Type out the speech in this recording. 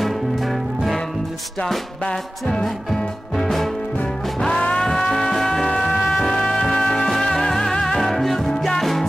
Can you stop by tonight? I've just got